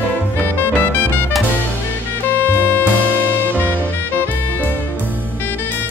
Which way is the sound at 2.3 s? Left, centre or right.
Left.